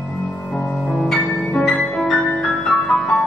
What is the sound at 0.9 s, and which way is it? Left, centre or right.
Music, centre.